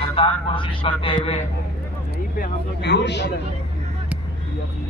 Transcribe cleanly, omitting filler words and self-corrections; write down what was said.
लगातार कोशिश करते हुए पीयूष।